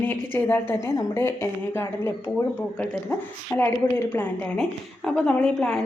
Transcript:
ഇങ്ങനെയൊക്കെ ചെയ്താൽ തന്നെ നമ്മുടെ ഗാർഡനിൽ എപ്പോഴും പൂക്കൾ തരുന്ന നല്ല അടിപൊളി ഒരു പ്ലാന്റാണ്. അപ്പോൾ നമ്മൾ ഈ പ്ലാന്റ്.